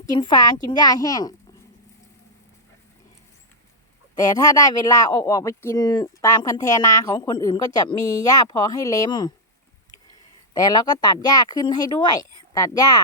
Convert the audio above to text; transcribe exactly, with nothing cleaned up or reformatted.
กินฟางกินหญ้าแห้ง แต่ถ้าได้เวลาออกออกไปกินตามคันแทนาของคนอื่นก็จะมีหญ้าพอให้เล็ม แต่เราก็ตัดหญ้าขึ้นให้ด้วย ตัดหญ้า